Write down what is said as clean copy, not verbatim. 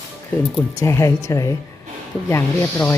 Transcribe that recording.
คืนกุญแจเฉยทุกอย่างเรียบร้อย